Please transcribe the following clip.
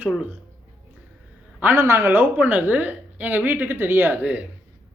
சொல்லுது. ஆனால் நாங்கள் லவ் பண்ணது எங்கள் வீட்டுக்கு தெரியாது.